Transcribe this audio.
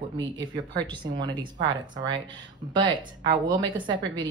With me if you're purchasing one of these products, all right? But I will make a separate video.